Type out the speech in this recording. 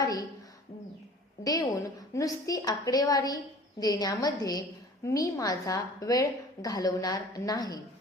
देऊन नुसती आकडेवारी देण्यामध्ये मी माझा वेळ घालवणार नाही.